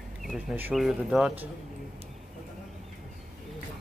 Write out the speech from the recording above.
Let me show you the dart.